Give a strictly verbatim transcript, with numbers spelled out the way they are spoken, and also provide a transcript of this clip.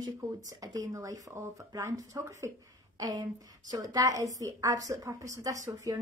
Codes, a day in the life of brand photography. Um, so that is the absolute purpose of this. So if you're